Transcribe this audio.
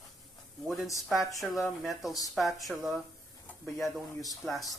Wooden spatula, metal spatula, but yeah, don't use plastic.